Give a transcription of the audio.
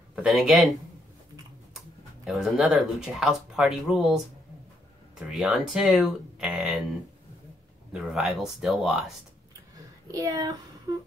But then again, it was another Lucha House Party rules. 3-on-2, and the Revival still lost. Yeah.